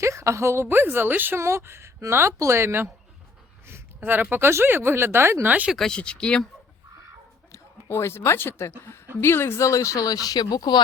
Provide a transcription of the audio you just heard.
А голубих залишимо на плем'я. Зараз покажу, як виглядають наші качечки. Ось, бачите, білих залишилось ще буквально.